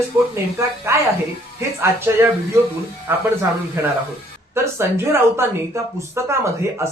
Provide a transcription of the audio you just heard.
स्फोट नेमका काय आहे हेच आजच्या या व्हिडिओतून आपण जाणून घेणार आहोत. तर संजय राऊतांनी त्या पुस्तकामध्ये